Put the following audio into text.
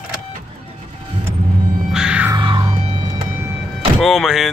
Oh, my hand.